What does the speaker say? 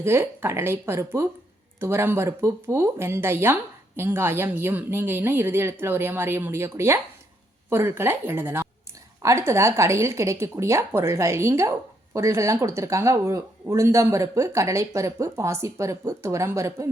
கடலைப்பருப்பு, துவரம்பருப்பு, பூ, வெந்தயம், வெங்காயம், இம். நீங்கள் இன்னும் இறுதி எழுத்தில் ஒரே மாதிரி முடியக்கூடிய பொருட்களை எழுதலாம். அடுத்ததாக கடையில் கிடைக்கக்கூடிய பொருள்கள். இங்கே பொருள்கள்லாம் கொடுத்துருக்காங்க. உளுந்தம்பருப்பு, கடலைப்பருப்பு, பாசிப்பருப்பு, துவரம்பருப்பு,